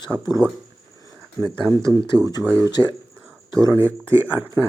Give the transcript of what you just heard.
ઉત્સાહપૂર્વક અને ધામધૂમથી ઉજવાયો છે. ધોરણ 1થી 8ના.